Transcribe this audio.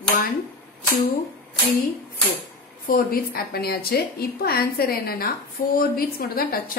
1 2 3 4. 4 beads add பண்ணியாச்சு. இப்போ answer என்னன்னா 4 பீட்ஸ் மட்டும் தான் டச்.